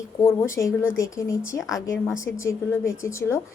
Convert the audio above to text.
করব সেইগুলো দেখে নিচ্ছি। আগের মাসের যেগুলো বেঁচেছিল।